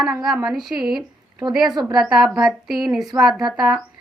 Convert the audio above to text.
మనిషి హృదయ శుభ్రత, భక్తి, నిస్వార్థత.